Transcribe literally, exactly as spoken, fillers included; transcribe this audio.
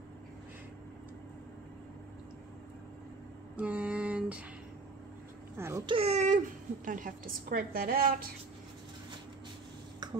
And that'll do. Don't have to scrape that out.